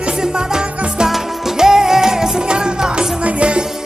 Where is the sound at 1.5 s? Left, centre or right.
Centre.